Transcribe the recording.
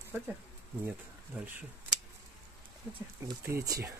Эти? Нет, дальше. Эти? Вот эти.